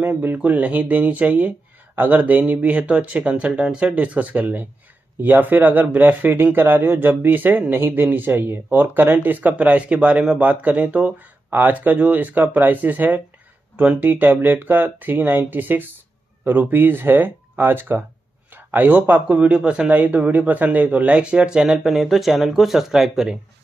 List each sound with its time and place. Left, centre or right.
0.0 s speech: right; by 23.2 s centre